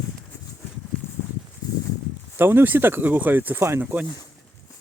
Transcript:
Та вони всі так рухаються, файно, коні.